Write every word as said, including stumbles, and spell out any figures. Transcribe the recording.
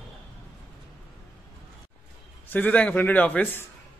So இதுதான் எங்கள் ஃப்ரெண்டோட ஆஃபீஸ்.